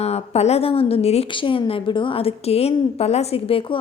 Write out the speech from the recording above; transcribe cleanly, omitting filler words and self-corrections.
ಫಲದ ಒಂದು ನಿರೀಕ್ಷೆಯನ್ನು ಬಿಡು, ಅದಕ್ಕೇನು ಫಲ ಸಿಗಬೇಕು.